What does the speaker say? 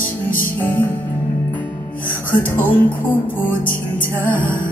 星星和痛苦不停的。